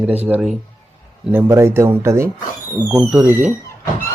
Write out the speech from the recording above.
వెంకటేష్ గారి నెంబర్ అయితే ఉంటుంది. గుంటూరు ఇది.